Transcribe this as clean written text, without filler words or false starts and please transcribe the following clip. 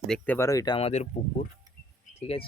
দেখতে পারো এটা আমাদের পুকুর, ঠিক আছে।